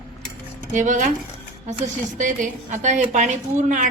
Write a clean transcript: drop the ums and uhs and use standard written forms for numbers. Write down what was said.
हे बघा, असं शिजतंय ते. आता हे पाणी पूर्ण.